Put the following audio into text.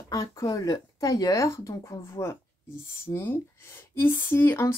Un col tailleur, donc on le voit ici. Ici, en